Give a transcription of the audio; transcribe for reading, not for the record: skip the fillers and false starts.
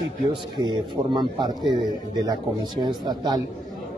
Municipios que forman parte de la Comisión Estatal.